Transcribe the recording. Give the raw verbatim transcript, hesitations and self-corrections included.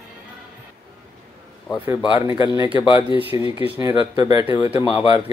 और फिर बाहर निकलने के बाद ये श्री कृष्ण रथ पे बैठे हुए थे महाभारत के।